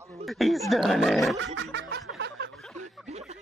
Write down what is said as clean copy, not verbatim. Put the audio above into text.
He's done it!